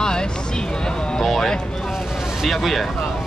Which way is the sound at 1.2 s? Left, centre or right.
Centre.